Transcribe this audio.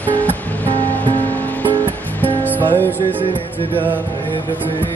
Свою жизнь тебя приобрети.